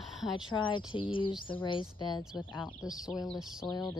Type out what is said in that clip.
I try to use the raised beds without the soilless soil.